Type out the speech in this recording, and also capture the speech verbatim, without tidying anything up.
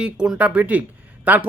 কোনটা বেঠিক। তারপর।